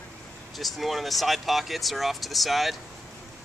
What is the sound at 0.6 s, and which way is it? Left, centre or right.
Speech, centre.